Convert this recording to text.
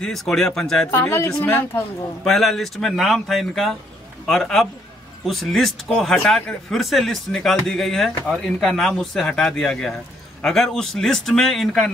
इस कोड़िया पंचायत के लिए, जिसमें पहला लिस्ट में नाम था इनका, और अब उस लिस्ट को हटाकर फिर से लिस्ट निकाल दी गई है और इनका नाम उससे हटा दिया गया है। अगर उस लिस्ट में इनका